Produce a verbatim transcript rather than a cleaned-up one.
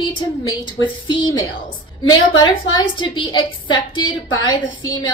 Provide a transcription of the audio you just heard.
To mate with females. Male butterflies to be accepted by the female.